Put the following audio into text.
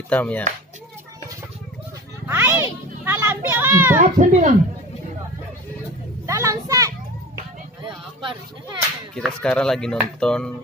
Hitam ya. Hai, dalam. 4-9. Dalam set. Kita sekarang lagi nonton.